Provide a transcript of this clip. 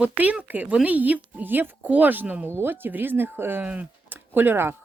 Ботинки, вони є в кожному лоті в різних кольорах.